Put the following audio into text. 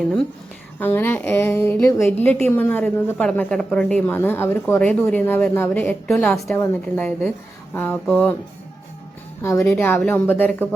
അങ്ങനെ ഇതിൽ വലിയ ടീമെന്ന് പറയുന്നത് പടന്നക്കടപ്പുറം ടീമാണ്. അവർ കുറേ ദൂരെ നിന്നാണ് വരുന്നത്. അവർ ഏറ്റവും ലാസ്റ്റാണ് വന്നിട്ടുണ്ടായത്. അപ്പോൾ അവർ രാവിലെ 9:30-ക്ക്.